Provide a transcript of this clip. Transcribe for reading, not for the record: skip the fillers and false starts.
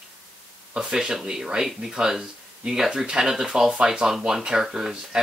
efficiently, right? Because you can get through 10 of the 12 fights on one character's